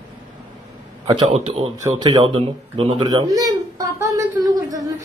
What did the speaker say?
अच्छा, उत्थे जाओ, दोनों दोनों उधर जाओ। नहीं पापा, मैं तुम्हें कुछ दसना।